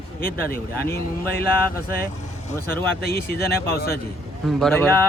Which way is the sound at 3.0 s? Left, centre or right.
Left.